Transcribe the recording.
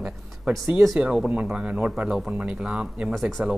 But CSV open பண்ணுறாங்க, note பேடில் open பண்ணிக்கலாம், MS Excel.